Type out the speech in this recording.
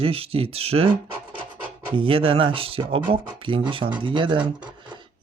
33, 11 obok, 51.